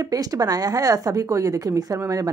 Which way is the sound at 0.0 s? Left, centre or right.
Right.